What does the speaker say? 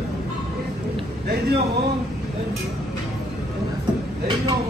Ne diyor bu? Ne diyor?